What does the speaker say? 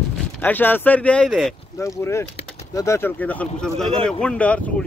اشه سر دی ای دی. دا ګوره، دا چل کې د خلکو سره دا غنه غونډه هر څه.